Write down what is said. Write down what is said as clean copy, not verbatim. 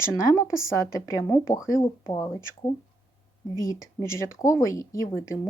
Починаємо писати пряму похилу паличку від міжрядкової і видимої.